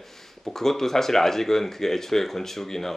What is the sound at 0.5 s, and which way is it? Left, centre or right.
Speech, centre.